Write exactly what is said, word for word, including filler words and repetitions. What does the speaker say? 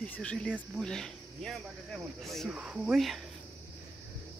Здесь уже лес более сухой.